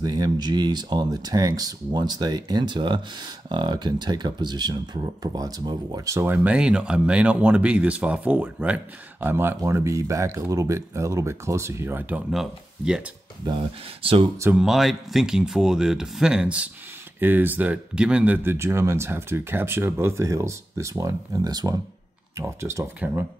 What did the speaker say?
The MGs on the tanks, once they enter, can take up position and provide some overwatch. So I may not want to be this far forward, right? I might want to be back a little bit closer here. I don't know yet. So my thinking for the defense is that given that the Germans have to capture both the hills, this one and this one, just off camera.